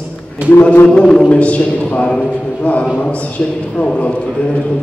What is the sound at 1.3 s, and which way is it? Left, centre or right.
Speech, left.